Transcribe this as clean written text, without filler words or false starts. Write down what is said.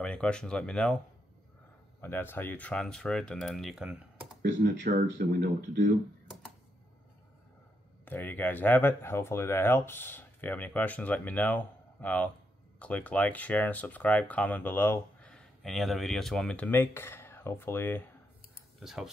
Have any questions, let me know. But that's how you transfer it, and then you can. Isn't a charge, then we know what to do. There you guys have it. Hopefully that helps. If you have any questions, let me know. I'll click like, share, and subscribe. Comment below any other videos you want me to make. Hopefully this helps.